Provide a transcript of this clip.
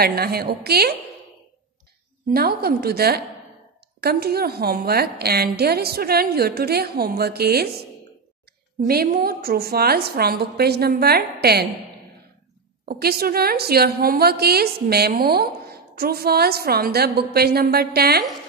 करना है। Okay, now come to your homework, and dear student, your today homework is memo true false from book page number 10. Okay students, your homework is memo true false from the book page number 10.